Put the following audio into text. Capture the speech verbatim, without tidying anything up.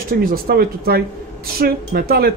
Jeszcze mi zostały tutaj trzy metale.